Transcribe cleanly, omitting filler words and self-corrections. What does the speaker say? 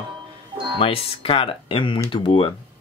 Mas, cara, é muito boa.